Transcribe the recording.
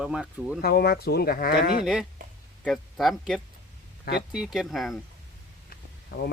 บ่มักศูนย์ ถ้าบ่มักศูนย์ก็หา กันนี้เนี่ยก็37 ครับ 74 75 ถ้าบ่